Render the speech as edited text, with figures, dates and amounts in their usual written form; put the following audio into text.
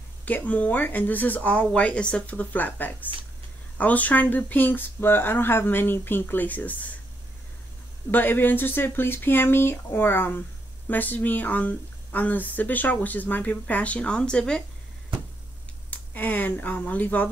Get more, and this is all white except for the flatbacks. I was trying to do pinks, but I don't have many pink laces. But if you're interested, please PM me or message me on the Zibbet shop, which is My Paper Passion on Zibbet. And I'll leave all the